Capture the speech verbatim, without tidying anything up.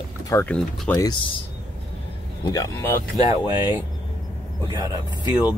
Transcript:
Parking place. We got muck that way. We got a field.